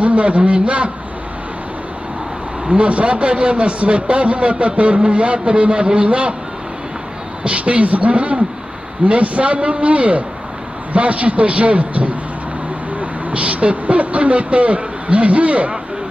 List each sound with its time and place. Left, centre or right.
0.0 s a sound: right
0.4 s a man's voice: right
2.7 s a man's voice: right
7.4 s a man's voice: right